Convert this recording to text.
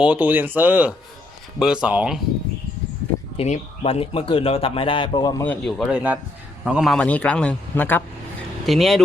O2 sensor เบอร์2ทีนี้วันนี้เมื่อคืนเราทำไม่ได้เพราะว่ามืดอยู่ก็เลยนัดเราก็มาวันนี้อีกครั้งหนึ่งนะครับ ทีนี้ให้ดู